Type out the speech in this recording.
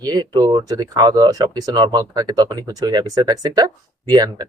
একটু যদি খাওয়া দাওয়া সবকিছু নর্মাল থাকে তখনই হচ্ছে ওই র্যাবিসের ভ্যাকসিনটা দিয়ে আনবেন।